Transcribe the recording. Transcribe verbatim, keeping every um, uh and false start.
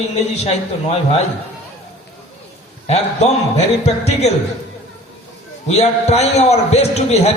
ইংরেজি সাহিত্য নয় ভাই, একদম very practical. We are trying our best to be happy.